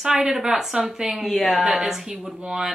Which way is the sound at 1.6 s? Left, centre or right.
Centre.